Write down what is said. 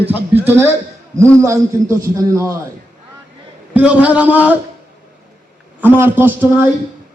26 জনের মূল্যায়ন কিন্তু সেখানে নয়। প্রিয় ভাইয়ের আমার কষ্ট নাই।